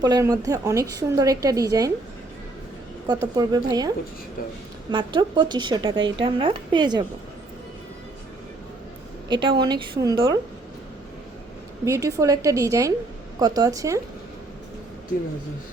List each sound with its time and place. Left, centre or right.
0.0 s a woman's voice: centre
3.1 s a woman's voice: centre
9.3 s a woman's voice: centre
11.9 s a woman's voice: centre